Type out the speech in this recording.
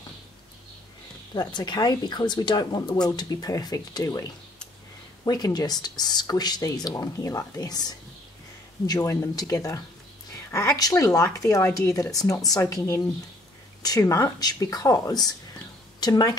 But that's okay, because we don't want the world to be perfect, do we? We can just squish these along here like this and join them together. I actually like the idea that it's not soaking in too much, because to make